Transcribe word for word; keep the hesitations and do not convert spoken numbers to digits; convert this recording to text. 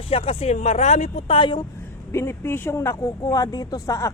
Siya kasi marami po tayong benepisyong nakukuha dito sa.